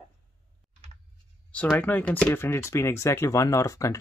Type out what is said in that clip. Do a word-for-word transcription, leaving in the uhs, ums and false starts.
So right now you can see, friend, it's been exactly one hour of continuous.